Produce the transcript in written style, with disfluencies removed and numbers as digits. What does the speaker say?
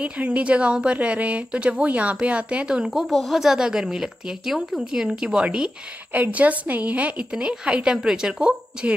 ठंडी जगहों पर रह रहे हैं, तो जब वो यहाँ पे आते हैं तो उनको बहुत ज़्यादा गर्मी लगती है। क्यों? क्योंकि उनकी बॉडी एडजस्ट नहीं है इतने हाई टेम्परेचर को झेल।